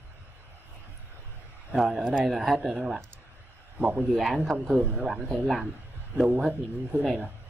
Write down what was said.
Rồi, ở đây là hết rồi đó các bạn. Một cái dự án thông thường là các bạn có thể làm đủ hết những thứ này rồi.